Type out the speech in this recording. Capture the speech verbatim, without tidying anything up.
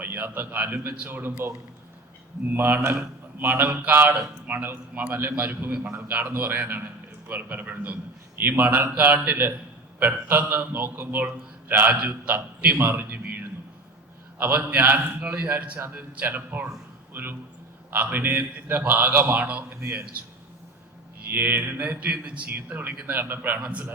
വയ്യാത്ത കാലും വെച്ച് ഓടുമ്പോൾ മണൽ മണൽക്കാട്, മണൽ മ- അല്ലെ മരുഭൂമി, മണൽക്കാടെന്ന് പറയാനാണ് പ- പലപ്പോഴും തോന്നുന്നത്. ഈ മണൽക്കാട്ടില് പെട്ടെന്ന് നോക്കുമ്പോൾ രാജു തട്ടിമറിഞ്ഞ് വീഴുന്നു. അപ്പം ഞങ്ങൾ വിചാരിച്ചു അത് ചിലപ്പോൾ ഒരു അഭിനയത്തിന്റെ ഭാഗമാണോ എന്ന് വിചാരിച്ചു. എഴുന്നേറ്റ് ഇന്ന് ചീത്ത വിളിക്കുന്ന കണ്ടപ്പോഴാണ് മനസ്സിലായത്.